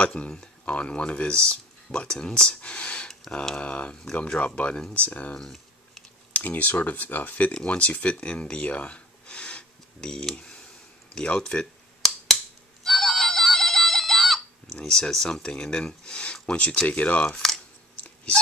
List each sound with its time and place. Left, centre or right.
0.0 s speech: centre
5.4 s a sound: centre
6.3 s speech: left; by 11.6 s centre
12.8 s music: centre
14.8 s speech: centre
17.9 s a sound: left